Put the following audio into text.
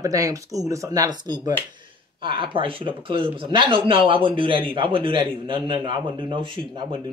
A damn school or something. Not a school, but I probably shoot up a club or something. Not no, I wouldn't do that either. I wouldn't do that either. No, no, no. I wouldn't do no shooting. I wouldn't do.